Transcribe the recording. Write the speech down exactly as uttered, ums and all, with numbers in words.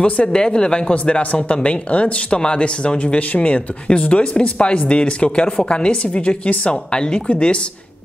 Você deve levar em consideração também antes de tomar a decisão de investimento. E os dois principais deles que eu quero focar nesse vídeo aqui são a liquidez.